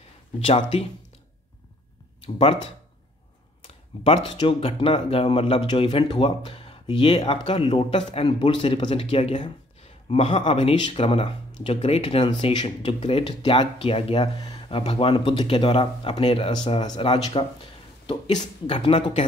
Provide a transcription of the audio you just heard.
जाति, बर्थ जो घटना मतलब जो इवेंट हुआ ये आपका lotus and bull से रिप्रेजेंट किया गया है। महाअभिनिष्क्रमणा जो ग्रेट रिनाउंसिएशन, जो ग्रेट त्याग किया गया भगवान बुद्ध के द्वारा अपने राज का, तो इस घटना को